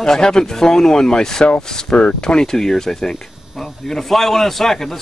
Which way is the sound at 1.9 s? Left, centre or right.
Left.